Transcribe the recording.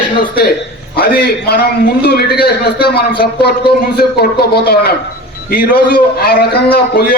వస్తే అది మనం ముందు లిటిగేషన్ వస్తే మనం సబ్ కోర్టుకో మున్సిపల్ కోర్టుకో పోతా ఉన్నాం. ఈ రోజు ఆ రకంగా పోయే.